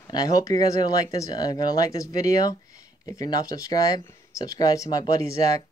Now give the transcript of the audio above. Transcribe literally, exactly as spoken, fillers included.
And I hope you guys are gonna like this. Uh, gonna like this video. If you're not subscribed, subscribe to my buddy Zach.